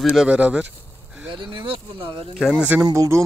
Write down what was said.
Ile beraber. Veli nimet bunlar. Veli nimet. Kendisinin bulduğu.